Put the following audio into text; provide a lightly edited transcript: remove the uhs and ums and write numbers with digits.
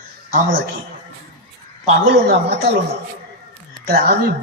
আমরা কি পাগলও না, মাতালও না? তাহলে আমি।